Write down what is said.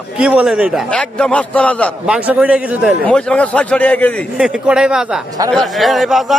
কি বলেন এটা? একদম হস্তা বাজার। মাংস কয়টা কেজি তাহলে? মহিষ মাংস 600 টাকা কেজি। কোটাই বাজার? এই বাজার।